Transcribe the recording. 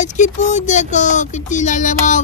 इसकी पूंछ देखो कितनी लाजवाब।